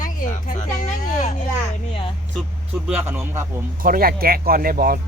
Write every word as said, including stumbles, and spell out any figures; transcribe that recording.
นางเอกค่ะ จังนางเอกนี่ล่ะ เนี่ย สุดสุดเบื่อขนมครับผม ขออนุญาตแกะก่อนได้บอ